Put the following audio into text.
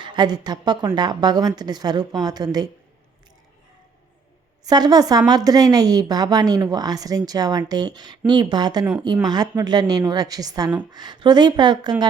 అది తప్పకుండా భగవంతుని స్వరూపం అవుతుంది. సర్వ సమర్థుడైన ఈ బాబాని నువ్వు ఆశ్రయించావంటే నీ బాధను ఈ మహాత్ముడిలో నేను రక్షిస్తాను. హృదయపూర్వకంగా.